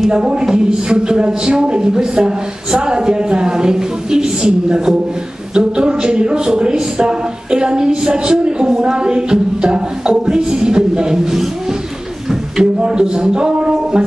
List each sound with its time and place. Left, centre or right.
0.1 s speech: centre
12.3 s speech: centre